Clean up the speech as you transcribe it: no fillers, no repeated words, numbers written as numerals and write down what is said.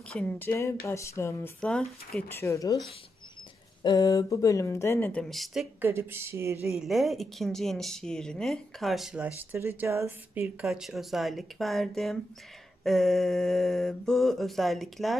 İkinci başlığımıza geçiyoruz. Bu bölümde ne demiştik? Garip şiiriyle ikinci yeni şiirini karşılaştıracağız. Birkaç özellik verdim. Bu özellikler